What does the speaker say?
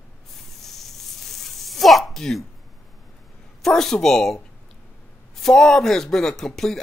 Fuck you. First of all, Farb has been a complete